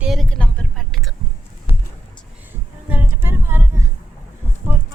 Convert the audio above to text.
இருக்கு நம்பர் பாட்டுக்கு. இவங்க ரெண்டு பேரும் பாருங்க. ஒரு.